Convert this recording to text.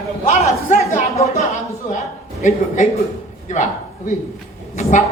Wala, susah je. Ang doto, ang su, ha? Engkut, engkut. Kiba? Abi. Sat.